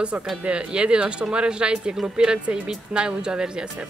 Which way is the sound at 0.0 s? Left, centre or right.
Right.